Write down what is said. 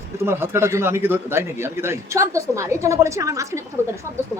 তোমার হাত কাটার জন্য আমি কি দায়ী নাকি? আমি কি দায়ী? সব দোষ তোমার, এর জন্য বলেছি আমার মাঝখানে কথা বলতে না, সব দোষ তোমার।